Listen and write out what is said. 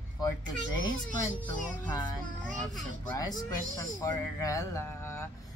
For today's kwentuhan, I have surprise question for Erella.